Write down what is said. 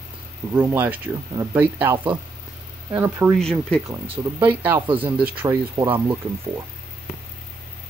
We grew them last year. And a Bait Alpha and a Parisian Pickling. So the Bait Alphas in this tray is what I'm looking for.